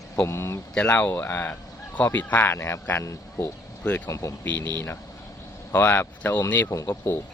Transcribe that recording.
ผมจะเล่า ข้อผิดพลาดนะครับ การปลูกพืชของผมปีนี้เนาะ เพราะว่าชะอมนี่ผมก็ปลูก